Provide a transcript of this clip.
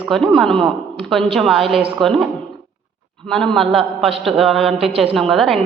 మనము కొంచెం ఆయిల్ వేసుకొని మనం మళ్ళీ ఫస్ట్ అంటించేసినాం కదా.